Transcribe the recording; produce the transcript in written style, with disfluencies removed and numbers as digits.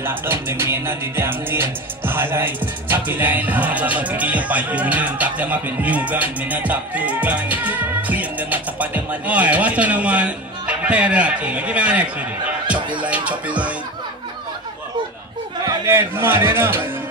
Lock down the main of the damn lane. Alright, choppy line, hard, I go pick up a union. Top them up in new brand, me not top 2 grand. Claim them a top of them a Alright, what's on the man? Tell you that thing. Give me an next video. Choppy line, choppy line. Dead mad, you know.